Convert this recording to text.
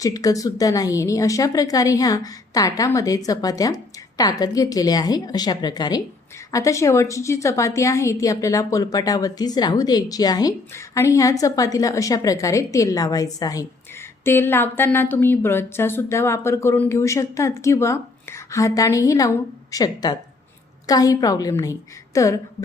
चिटकतसुद्धा नाही. आणि अशा प्रकारे ह्या ताटामध्ये चपात्या टाकत घेतलेल्या आहे अशा प्रकारे. आता शेवटची जी चपाती आहे ती आपल्याला पोलपाटावरतीच राहू द्यायची आहे आणि ह्या चपातीला अशा प्रकारे तेल लावायचं आहे. तेल लावताना तुम्ही ब्रशचा सुद्धा वापर करून घेऊ शकतात किंवा हातानेही लावू शकतात, काही प्रॉब्लेम नाही. तर.